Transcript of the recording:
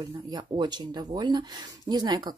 Я очень довольна. Не знаю, как